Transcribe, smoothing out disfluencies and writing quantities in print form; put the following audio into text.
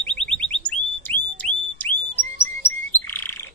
(no speech)